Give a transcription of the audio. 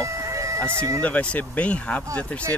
A segunda vai ser bem rápida e a terceira